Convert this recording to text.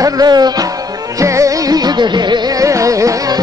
Και.